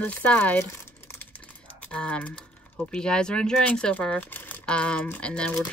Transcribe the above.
The side. Hope you guys are enjoying so far. And then we're